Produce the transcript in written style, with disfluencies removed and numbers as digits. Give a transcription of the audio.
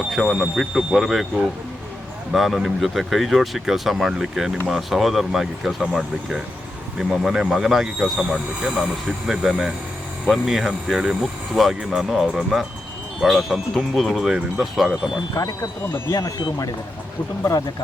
ಪಕ್ಷವನ್ನು ಬಿಟ್ಟು ಬರಬೇಕು. ನಾನು ನಿಮ್ಮ ಜೊತೆ ಕೈ ಜೋಡಿಸಿ ಕೆಲಸ ಮಾಡಲಿಕ್ಕೆ, ನಿಮ್ಮ ಸಹೋದರನಾಗಿ ಕೆಲಸ ಮಾಡಲಿಕ್ಕೆ, ನಿಮ್ಮ ಮನೆ ಮಗನಾಗಿ ಕೆಲಸ ಮಾಡಲಿಕ್ಕೆ ನಾನು ಸಿದ್ಧನಿದ್ದೇನೆ, ಬನ್ನಿ ಅಂತೇಳಿ ಮುಕ್ತವಾಗಿ ನಾನು ಅವರನ್ನು ಭಾಳ ತುಂಬು ಹೃದಯದಿಂದ ಸ್ವಾಗತ ಮಾಡ್ತೀನಿ. ನಿಮ್ಮ ಕಾರ್ಯಕರ್ತರು ಒಂದು ಅಭಿಯಾನ ಶುರು ಮಾಡಿದ್ದಾರೆ, ಕುಟುಂಬ ರಾಜಕಾರಣ.